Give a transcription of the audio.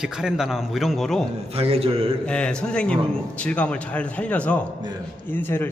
카렌다나 뭐 이런 거로 네, 사계절. 예, 선생님 질감을 잘 살려서 네. 인쇄를.